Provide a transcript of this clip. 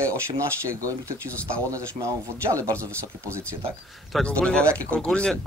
18 gołębi, które ci zostało, one też mają w oddziale bardzo wysokie pozycje, tak? Tak, Zdobywał jakie konkursy?